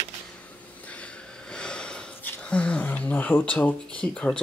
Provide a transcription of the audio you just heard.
The hotel key cards.